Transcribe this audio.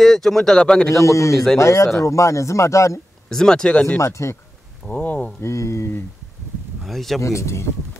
Chomwe takapange tikangotumiza ina yosala. Pa Airtel Money zimatani? Zimatheka ndithu. Zimatheka. Oh. Ayi, chabwino.